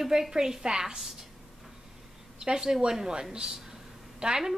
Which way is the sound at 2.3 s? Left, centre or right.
Centre.